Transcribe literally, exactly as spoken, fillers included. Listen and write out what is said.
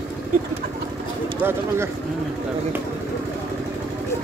ꯆꯠꯂꯒꯦ.